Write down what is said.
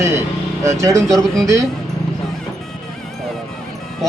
చేయడం జరుగుతుంది.